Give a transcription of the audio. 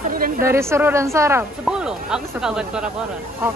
Dari seru dan seram. 10. Aku suka banget kora-kora.